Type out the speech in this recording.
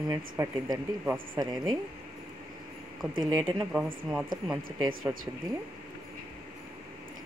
Minutes పట్టిద్దండి ఈ process అనేది. కొద్దిగా లేట్ అయిన ప్రాసెస్ మాత్రం మంచి టేస్ట్ వచ్చింది.